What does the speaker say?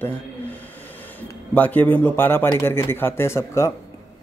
हैं। बाकी अभी हम लोग पारा पारी करके दिखाते हैं सबका।